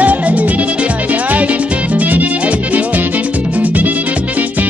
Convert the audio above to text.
Ay, ay, ay, ay, Dios.